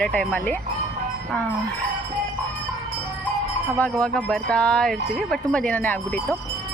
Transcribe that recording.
ಟೈಮಲ್ಲಿ ಅವಾಗವಾಗ ಬರ್ತಾ ಇರ್ತೀವಿ. ಬಟ್ ತುಂಬ ದಿನನೇ ಆಗ್ಬಿಟ್ಟಿತ್ತು.